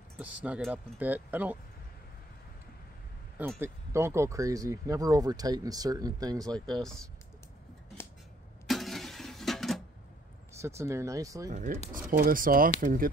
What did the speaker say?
Just snug it up a bit. I don't think, don't go crazy. Never over tighten certain things like this. Sits in there nicely. All right, let's pull this off and get